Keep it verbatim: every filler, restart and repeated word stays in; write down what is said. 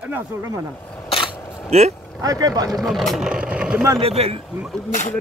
Ina so mana. Eh? Ai kai ba liman ba. Liman ne zai.